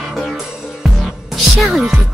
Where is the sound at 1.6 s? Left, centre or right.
Centre.